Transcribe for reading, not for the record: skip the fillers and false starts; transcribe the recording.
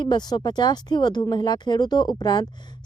250થી વધુ મહિલા ખેડૂતો ઉપરાંત.